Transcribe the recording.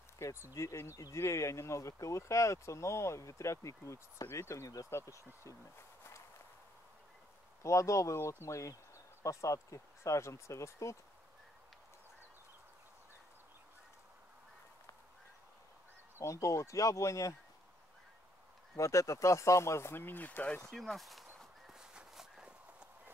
Кажется, деревья немного колыхаются, но ветряк не крутится, ветер недостаточно сильный. Плодовые вот мои посадки, саженцы растут. Вон то вот яблони. Вот это та самая знаменитая осина.